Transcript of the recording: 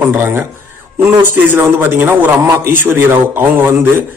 பண்றாங்க. இன்னொரு ஸ்டேஜ்ல வந்து பாத்தீங்கன்னா ஒரு அம்மா ஈஸ்வரி ராவ் அவங்க வந்து